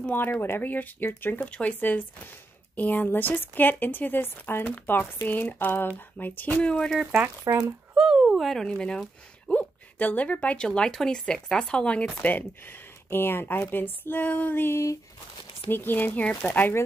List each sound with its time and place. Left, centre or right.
0.0 s speech: left
1.4 s speech: centre
7.5 s a child's voice: right
8.1 s speech: centre; by 16.8 s left